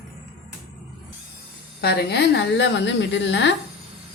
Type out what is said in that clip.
பாருங்கள், நல்லா வந்து மிடில்.